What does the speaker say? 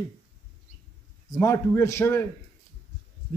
زما ټویل شوی.